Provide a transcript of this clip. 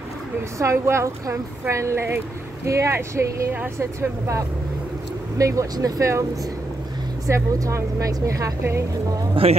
He was so welcome, friendly. I said to him about me watching the films several times, it makes me happy and laugh. Oh.